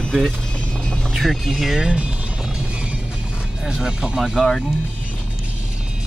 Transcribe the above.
A bit tricky here. There's where I put my garden.